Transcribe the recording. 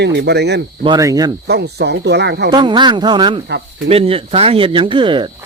นี่บ่ได้เงิน บ่ได้เงิน ต้องสองตัวล่างเท่านั้น ต้องล่างเท่านั้น ครับถึง เป็นสาเหตุอย่างคือ